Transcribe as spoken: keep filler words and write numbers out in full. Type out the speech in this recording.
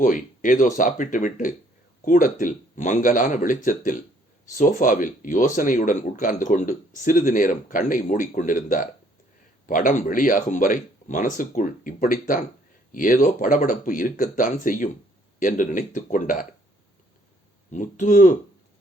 போய் ஏதோ சாப்பிட்டுவிட்டு கூடத்தில் மங்கலான வெளிச்சத்தில் சோஃபாவில் யோசனையுடன் உட்கார்ந்து கொண்டு சிறிது நேரம் கண்ணை மூடிக்கொண்டிருந்தார். படம் வெளியாகும் வரை மனசுக்குள் இப்படித்தான் ஏதோ படபடப்பு இருக்கத்தான் செய்யும் என்று நினைத்து கொண்டார். முத்து!